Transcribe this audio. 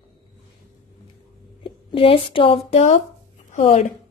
rest of the herd.